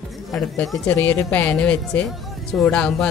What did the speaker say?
അടുപ്പത്ത് ചെറിയൊരു പാന് വെച്ച് ചൂടാകുമ്പോൾ.